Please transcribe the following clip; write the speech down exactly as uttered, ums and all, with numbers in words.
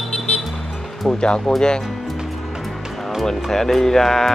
Khu chợ Cô Giang. À, mình sẽ đi ra.